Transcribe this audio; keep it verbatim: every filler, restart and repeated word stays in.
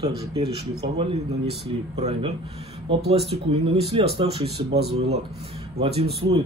Также перешлифовали, нанесли праймер по пластику и нанесли оставшийся базовый лак в один слой.